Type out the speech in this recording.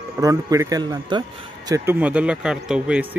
2 పిడికెళ్ళంతా చెట్టు మొదల్లో కాడ తవ్వేసి.